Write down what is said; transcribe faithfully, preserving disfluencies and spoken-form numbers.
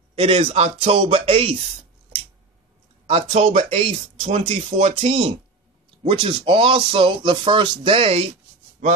It is October eighth. October eighth, twenty fourteen, which is also the first day.